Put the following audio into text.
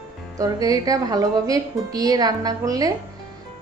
তরকারিটা ভালোভাবে ফুটিয়ে রান্না করলে।